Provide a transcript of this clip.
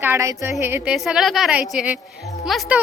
काढायचं, हे ते सगळं करायचे मस्त.